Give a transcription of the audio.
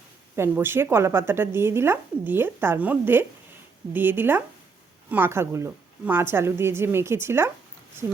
Pan বসিয়ে কলা পাতাটা দিয়ে দিলাম, দিয়ে তার মধ্যে দিয়ে দিলাম মাখাগুলো, মাছ আলু দিয়ে যে মেখেছিলাম সেই।